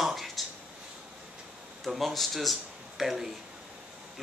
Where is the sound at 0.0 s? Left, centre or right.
Centre.